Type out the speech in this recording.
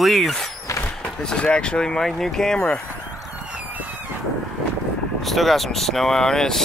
Believe this is actually my new camera. Still got some snow out. It's